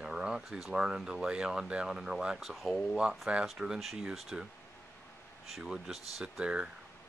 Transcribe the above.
Now Roxy's learning to lay on down and relax a whole lot faster than she used to. She would just sit there.